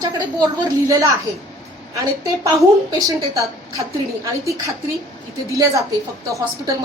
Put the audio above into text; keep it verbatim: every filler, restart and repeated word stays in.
आमच्याकडे बोर्डवर लिहिलेलं आहे आणि ते पाहून पेशंट येतात खात्रीने आणि ती खात्री इथे दिल्या जाते फक्त हॉस्पिटल.